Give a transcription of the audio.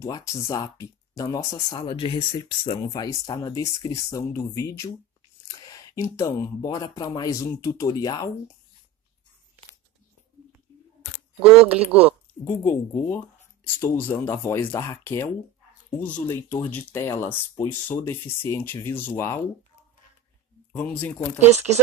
Do WhatsApp da nossa sala de recepção vai estar na descrição do vídeo. Então, bora para mais um tutorial. Google Go. Google Go, estou usando a voz da Raquel. Uso o leitor de telas, pois sou deficiente visual. Vamos encontrar. Pesquisa.